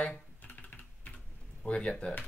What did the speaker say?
We're gonna get the